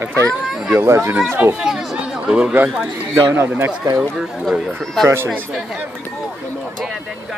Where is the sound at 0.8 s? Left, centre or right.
Right.